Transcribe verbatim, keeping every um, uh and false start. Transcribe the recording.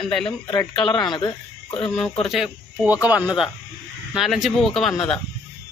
എന്തായാലും റെഡ് കളറാണിത്. കുറച്ച് പൂവൊക്കെ വന്നതാ, നാലഞ്ച് പൂവൊക്കെ വന്നതാ.